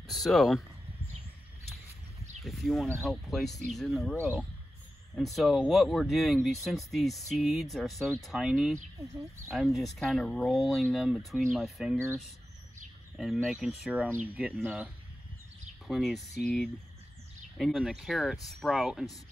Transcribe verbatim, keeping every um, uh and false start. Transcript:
So if you want to help place these in the row. And so what we're doing, since these seeds are so tiny, Mm-hmm. I'm just kind of rolling them between my fingers and making sure I'm getting the plenty of seed. And when the carrots sprout and